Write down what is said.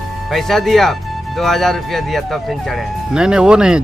पैसा दिया, 2000 रुपया दिया, तब फिर चढ़े। नहीं नहीं, वो नहीं।